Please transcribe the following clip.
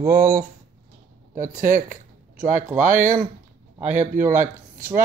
Wolf, the Tick, Jack Ryan. I hope you like.